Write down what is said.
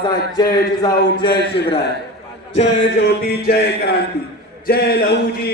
Jai Jijau, Jai Shivray, Jai Jyoti, Jai Kranti, Jai Lahuji.